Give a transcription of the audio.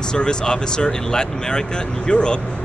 Service Officer in Latin America and Europe.